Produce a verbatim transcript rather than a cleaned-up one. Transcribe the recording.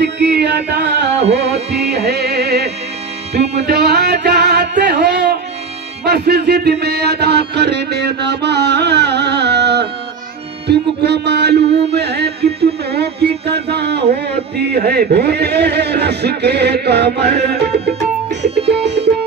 की अदा होती है। तुम जो आ जाते हो मस्जिद में अदा करने नमाज, तुमको मालूम है कितनों की कज़ा होती है। मेरे रश्के कमर।